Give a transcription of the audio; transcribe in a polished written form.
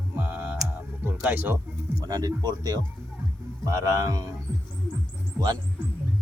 Maputol guys, oh. 140 oh. Parang kuan.